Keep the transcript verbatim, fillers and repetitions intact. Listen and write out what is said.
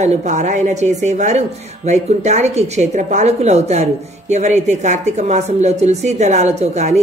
పారాయణ చేసేవారు వైకుంఠానికి క్షేత్రపాలకులు అవుతారు. ఎవరైతే కార్తీక మాసంలో తులసి దళాలతో కానీ